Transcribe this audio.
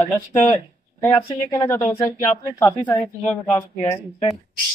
Just मैं आपसे ये कहना चाहता हूँ सर कि आपने काफ़ी सारी फिल्मों में काम किया है।